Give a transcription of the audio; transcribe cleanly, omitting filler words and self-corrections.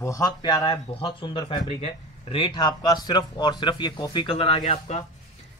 बहुत प्यारा है, बहुत सुंदर फैब्रिक है। रेट है आपका सिर्फ और सिर्फ, ये कॉफी कलर आ गया आपका।